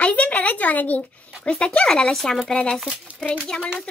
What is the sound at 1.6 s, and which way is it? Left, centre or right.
Speech, centre.